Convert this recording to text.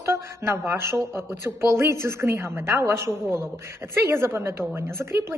На вашу оцю полицю з книгами, да, у вашу голову. Це є запам'ятовування, закріплення.